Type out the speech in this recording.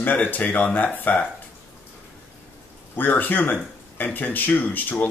Meditate on that fact. We are human and can choose to